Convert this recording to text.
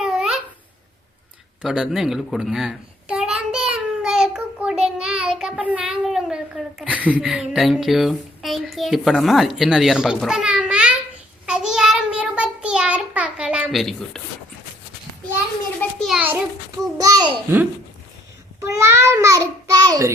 தொடர்ந்து எங்களுக்கு கொடுங்க. தொடர்ந்து எங்களுக்கு கொடுங்க. அதுக்கப்புறம் நாங்களும் உங்களுக்கு கொடுக்குறோம். Thank you. Thank you. இப்போ நம்ம என்ன அதிகாரம் பார்க்க போகிறோம்? இப்போ நாம அதிகாரம் 26 பார்க்கலாம். Very good. அதிகாரம் 26, புகழ். ம். புலால் மறுத்தல். வெரி.